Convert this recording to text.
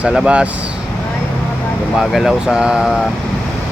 Sa labas, gumagalaw sa.